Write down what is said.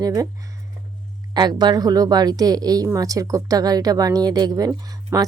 নেবেন। একবার হলেও বাড়িতে এই মাছের কোপ্তা কারিটা বানিয়ে দেখবেন। মাছ।